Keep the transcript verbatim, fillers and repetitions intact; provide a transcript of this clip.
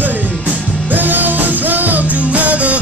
Then I was wrong to ever.